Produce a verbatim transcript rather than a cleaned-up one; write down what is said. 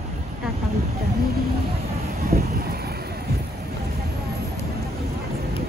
Tatawid kami.